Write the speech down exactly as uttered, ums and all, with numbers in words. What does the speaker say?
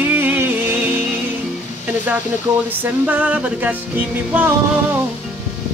And it's dark in the cold December, but I got to keep me warm.